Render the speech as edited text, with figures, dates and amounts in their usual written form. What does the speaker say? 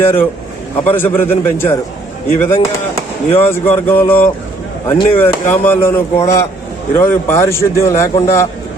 అపరిశుభ్రతను పెంచారు. ఈ విధంగా నియోజకవర్గంలో అన్ని గ్రామాల్లోనూ కూడా ఈరోజు పారిశుద్ధ్యం లేకుండా.